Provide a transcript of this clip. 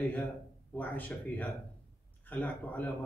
وعاش فيها. خلعت على.